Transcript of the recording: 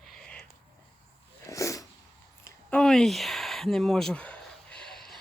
Ой, не можу.